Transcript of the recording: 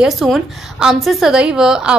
असून आमचे सदैव.